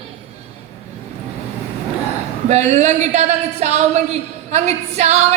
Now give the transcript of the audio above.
വെള്ളം കിട്ടാതെ അങ്ങ് ചാവുമെങ്കിൽ അങ്ങ് ചാവ.